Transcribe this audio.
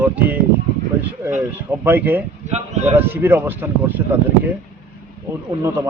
প্রতি সবাইকে যারা শিবির অবস্থান করছে তাদেরকে উন্নত।